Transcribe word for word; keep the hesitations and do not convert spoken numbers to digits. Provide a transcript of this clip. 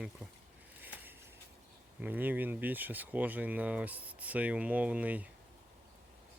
Мені він більше схожий на ось цей умовний.